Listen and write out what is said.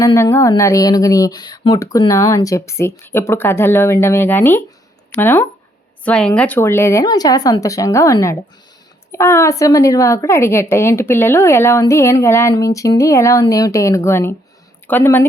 ఆనందంగా ఉన్నారు ఏనుగుని ముట్టుకున్నాం అని చెప్పేసి. ఎప్పుడు కథల్లో వినడమే కానీ మనం స్వయంగా చూడలేదని వాళ్ళు చాలా సంతోషంగా ఉన్నాడు. ఆ ఆశ్రమ నిర్వాహకుడు అడిగేట, ఏంటి పిల్లలు ఎలా ఉంది ఏనుగు, ఎలా అనిపించింది, ఎలా ఉంది ఏమిటి ఏనుగు అని. కొంతమంది.